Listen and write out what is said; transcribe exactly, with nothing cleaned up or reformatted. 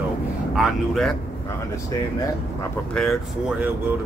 So I knew that. I understand that. I prepared for Ill Will to